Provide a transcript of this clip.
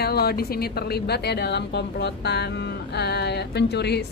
Lo di sini terlibat ya dalam komplotan pencuri.